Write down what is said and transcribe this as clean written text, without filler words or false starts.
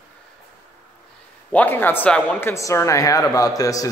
Walking outside, one concern I had about this